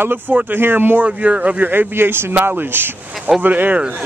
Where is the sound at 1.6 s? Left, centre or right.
Right.